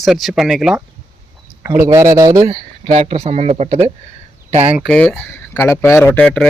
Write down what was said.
Search பண்ணிக்கலாம். உங்களுக்கு வேறு ஏதாவது டிராக்டர் சம்மந்தப்பட்டது, டேங்க்கு, கலப்பை, ரொட்டேட்ரு,